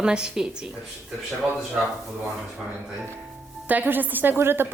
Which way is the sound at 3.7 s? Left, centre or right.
Right.